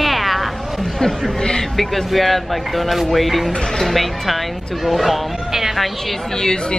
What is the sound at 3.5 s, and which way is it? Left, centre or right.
Speech, left.